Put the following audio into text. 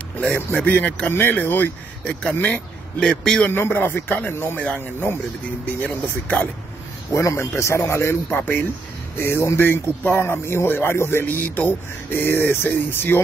Me piden el carnet, le doy el carnet, le pido el nombre a las fiscales, no me dan el nombre, vinieron dos fiscales. Bueno, me empezaron a leer un papel donde inculpaban a mi hijo de varios delitos, de sedición.